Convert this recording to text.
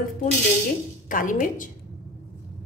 Spoon लेंगे काली मिर्च।